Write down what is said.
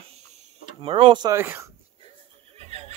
And we're also...